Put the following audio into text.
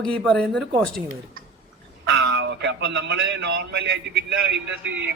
ഈ പറയുന്നൊരു കോസ്റ്റിംഗ് വരും. ആ, ഓക്കെ. അപ്പൊ നമ്മള് നോർമലി ആയിട്ട് പിന്നെ ഇൻഡസ്ട്രി.